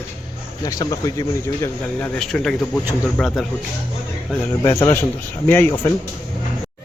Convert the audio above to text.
Next আমরা কই যাবো নিজেও জানি না। রেস্টুরেন্টটা কিন্তু বহুত সুন্দর, ব্রাদারহুড, বেতালা সুন্দর। আমি I open.